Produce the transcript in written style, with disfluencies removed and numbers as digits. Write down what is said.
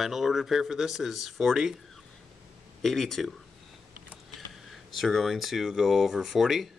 Final ordered pair for this is 40, 82. So we're going to go over 40.